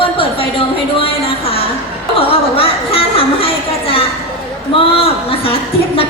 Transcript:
เปิดไฟโดมให้ด้วยนะคะผอบอกว่าถ้าทำให้ก็จะ มอบนะคะทิปห